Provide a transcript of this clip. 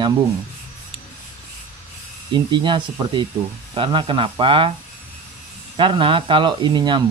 Nyambung. Intinya seperti itu. Karena kenapa? Karena kalau ini nyambung.